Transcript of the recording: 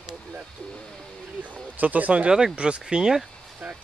Odlatują lichutkie. Co to są, dziadek? Brzoskwinie? Tak.